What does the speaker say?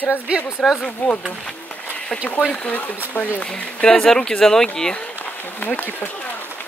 С разбегу сразу в воду. Потихоньку это бесполезно. Когда за руки, за ноги. Ну, типа.